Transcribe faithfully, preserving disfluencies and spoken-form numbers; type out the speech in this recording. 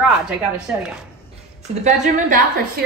Garage, I gotta show you. So the bedroom and bath are here.